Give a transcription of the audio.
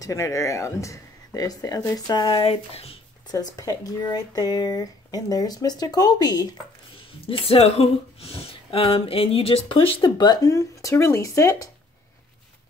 Turn it around. There's the other side. It says PetGear right there. And there's Mr. Colby. So, and you just push the button to release it.